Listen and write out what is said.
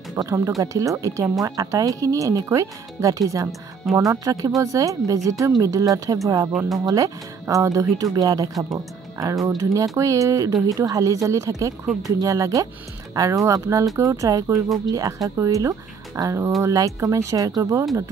প্ৰথমটো গাঁঠিলোঁ। এতিয়া মই আটাইখিনি এনেকৈ গাঁঠি যাম। মনত ৰাখিব যে বেজীটো মিডিলতহে ভৰাব, নহ'লে দহিটো বেয়া দেখাব। আৰু ধুনীয়াকৈ এই দহিটো হালি জালি থাকে, খুব ধুনীয়া লাগে। আৰু আপোনালোকেও ট্ৰাই কৰিব বুলি আশা কৰিলোঁ। আৰু like, comment, share কৰিব। নতুন।